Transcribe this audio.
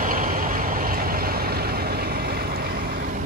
(no speech)